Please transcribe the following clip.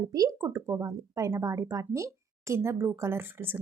కలిపి కుట్టుకోవాలి. పైన బాడీ పార్ట్ని కింద blue colour frills.